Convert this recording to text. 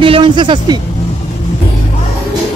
11 से सस्ती।